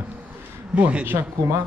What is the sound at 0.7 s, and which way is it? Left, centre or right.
Speech, right.